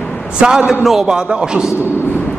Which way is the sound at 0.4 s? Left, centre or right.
Centre.